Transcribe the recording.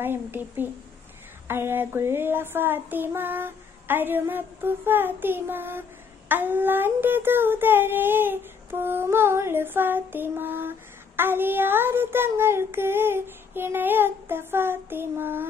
MTP. അഴകുള്ള ഫാത്തിമ, അരുമപ്പു ഫാത്തിമ, അള്ളാന്റെ ദൂതരെ പൂമോള് ഫാത്തിമ, അലിയാര് തങ്ങൾക്ക് ഇണയൊത്ത ഫാത്തിമ.